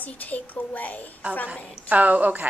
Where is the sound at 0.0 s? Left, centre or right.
Left.